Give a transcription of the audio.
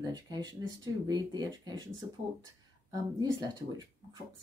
Education is to read the Education Support newsletter, which crops